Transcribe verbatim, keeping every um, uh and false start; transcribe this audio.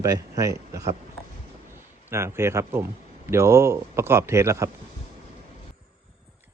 ไปให้นะครับ อ่าโอเคครับผม เดี๋ยวประกอบ test แล้วครับ